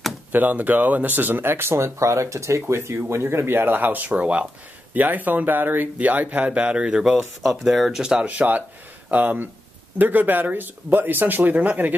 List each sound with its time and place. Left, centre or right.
0.3 s speech: right
2.0 s speech: right
2.6 s speech: right; by 7.2 s centre
7.4 s speech: centre
8.3 s speech: right